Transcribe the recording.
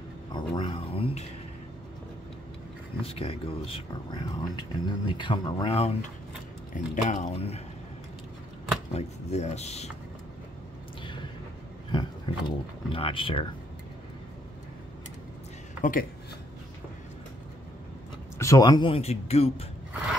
Around. This guy goes around, and then they come around and down like this. Huh, there's a little notch there. Okay. So I'm going to goop.